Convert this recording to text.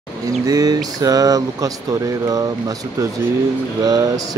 İndi isə Lucas Torreira, Mesut Özil və.